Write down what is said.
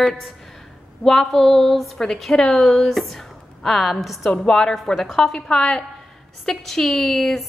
Waffles for the kiddos, distilled water for the coffee pot, stick cheese.